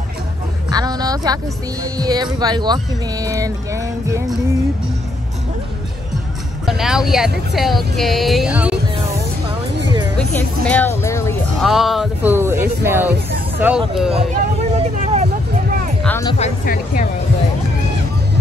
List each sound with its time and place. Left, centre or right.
0.7 s speech: centre
6.6 s speech: centre
10.3 s speech: centre
11.6 s speech: centre
14.1 s vehicle: right
16.0 s music: centre
16.3 s speech: left